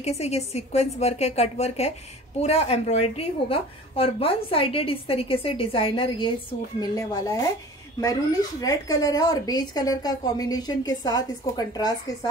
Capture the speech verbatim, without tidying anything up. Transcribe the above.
तरीके से ये सीक्वेंस वर्क है, कट वर्क है, पूरा एम्ब्रॉयडरी होगा और वन साइडेड इस तरीके से डिजाइनर ये सूट मिलने वाला है। Maroonish red colour है और बेज कलर का कॉम्बिनेशन के साथ इसको कंट्रास्ट के साथ।